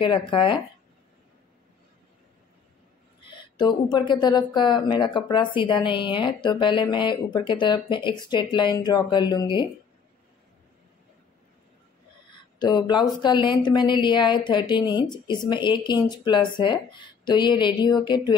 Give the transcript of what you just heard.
रखा है। तो ऊपर के तरफ का मेरा कपड़ा सीधा नहीं है, तो पहले मैं ऊपर के तरफ में एक straight line draw कर लूँगी। तो ब्लाउज़ का लेंथ मैंने लिया है 13 इंच, इसमें 1 इंच प्लस है, तो ये रेडी होके 12।